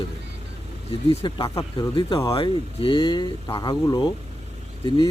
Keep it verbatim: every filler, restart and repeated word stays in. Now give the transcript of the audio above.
যদি সে টাকা ফেরত দিতে হয়, যে টাকাগুলো তিনি।